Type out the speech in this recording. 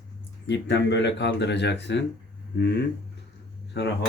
Dipten böyle kaldıracaksın. Hı. Sonra.